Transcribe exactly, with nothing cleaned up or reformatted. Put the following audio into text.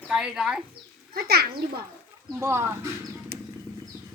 ไกลหลาย เขาจ้างอยู่บ่ บ่.